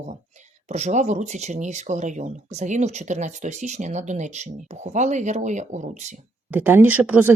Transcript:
Проживав у Руці Чернігівського району. Загинув 14 січня на Донеччині. Поховали героя у Руці. Детальніше про